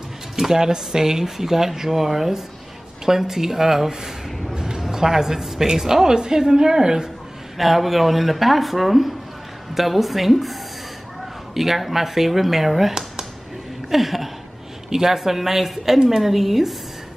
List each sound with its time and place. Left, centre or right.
0.4 s a woman's voice: centre
7.5 s speech: centre